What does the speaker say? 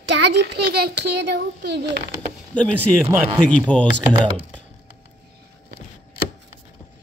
Daddy Pig, I can't open it. Let me see if my piggy paws can help.